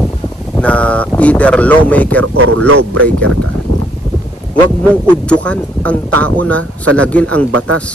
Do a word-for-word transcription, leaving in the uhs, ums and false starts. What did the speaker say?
Na either lawmaker or lawbreaker ka. Huwag mong udyukan ang tao na salagin ang batas.